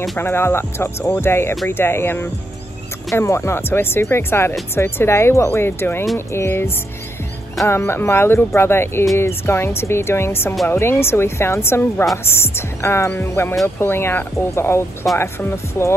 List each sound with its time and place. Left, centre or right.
0.2 s music: left
1.7 s speech: left
4.7 s music: left
6.1 s speech: left
7.6 s music: left